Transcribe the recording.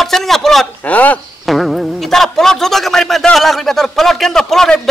છે ને પ્લોટ. હા, ઈ તારા પ્લોટ જોતો કે મારી પાસે 10 લાખ રૂપિયા, તારો પ્લોટ કેમ તો પ્લોટ.